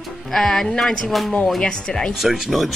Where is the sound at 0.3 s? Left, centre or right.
Centre.